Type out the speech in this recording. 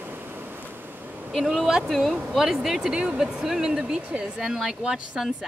In Uluwatu, what is there to do but swim in the beaches and like watch sunset?